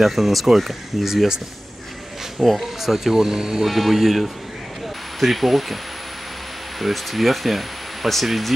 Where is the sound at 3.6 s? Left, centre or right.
Centre.